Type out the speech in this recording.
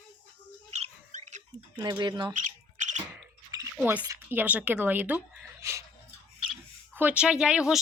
Не видно. Ось, я вже кидала їду. Хоча я його